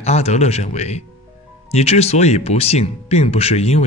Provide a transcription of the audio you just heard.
阿德勒认为，你之所以不幸，并不是因为。